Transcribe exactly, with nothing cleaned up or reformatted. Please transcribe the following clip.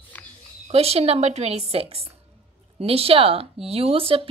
Question number twenty-six. Nisha used a